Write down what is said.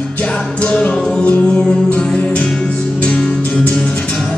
Got blood all over my hands.